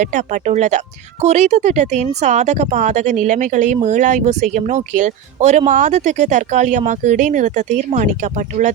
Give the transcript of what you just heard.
எட்டப்பட்டுள்ளது. குறித்த திட்டத்தின் சாதக பாதக நிலைமைகளை மீளாய்வு செய்யும் நோக்கில் ஒரு மாதத்துக்கு தற்காலிகமாக இடைநிறுத்த தீர்மானிக்கப்பட்டுள்ளது.